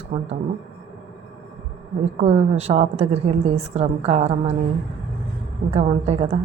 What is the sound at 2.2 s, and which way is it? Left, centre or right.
A woman's voice, right.